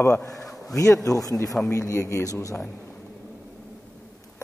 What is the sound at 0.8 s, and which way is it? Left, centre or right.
Speech, left.